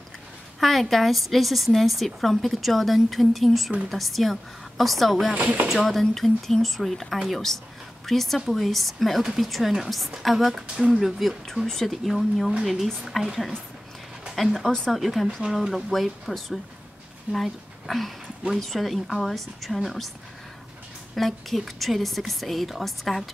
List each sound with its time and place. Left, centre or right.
0.6 s a woman's voice: centre
5.3 s speech: right
5.7 s a woman's voice: centre
21.1 s a woman's voice: centre